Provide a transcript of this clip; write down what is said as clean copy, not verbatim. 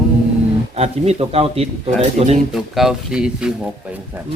อาจจะมีตัวเก่าติดตัวใดตัวหนึ่ง ตัวเก้า446ไปจังซั่น